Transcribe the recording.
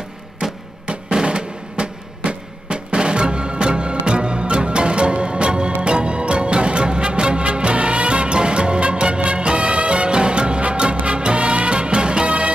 (no speech)